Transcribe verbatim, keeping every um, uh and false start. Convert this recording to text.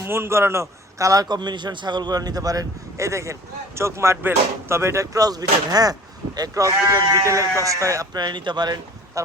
মন গড়ানো colour combination ছাগলগুলো নিতে পারেন। এই দেখেন চোখ মাটবেল, তবে এটা ক্রস বিটেল। হ্যাঁ, এই ক্রস বিটেল, বিটেলের ক্রসটাই আপনারা নিতে পারেন। তারপর।